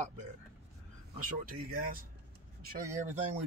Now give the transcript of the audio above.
Lot better. I'll show it to you guys. I'll show you everything we